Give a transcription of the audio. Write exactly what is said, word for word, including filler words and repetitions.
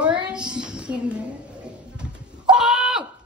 Where's humor? Oh!